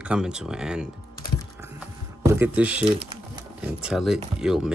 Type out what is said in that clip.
Coming to an end. Look at this shit and tell it you'll